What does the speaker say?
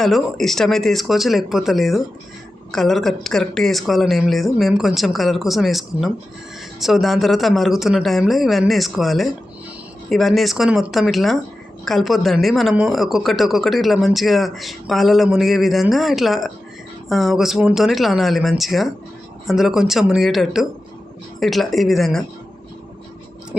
ఇష్టమైతే వేసుకోవచ్చు, లేకపోతే లేదు. కలర్ కరెక్ట్గా వేసుకోవాలని ఏం లేదు. మేము కొంచెం కలర్ కోసం వేసుకున్నాం. సో దాని తర్వాత మరుగుతున్న టైంలో ఇవన్నీ వేసుకోవాలి. ఇవన్నీ వేసుకొని మొత్తం ఇట్లా కలపొద్దండి. మనము ఒక్కొక్కటి ఒక్కొక్కటి ఇట్లా మంచిగా పాలలో మునిగే విధంగా ఇట్లా ఒక స్పూన్తో ఇట్లా అనాలి మంచిగా, అందులో కొంచెం మునిగేటట్టు ఇట్లా ఈ విధంగా.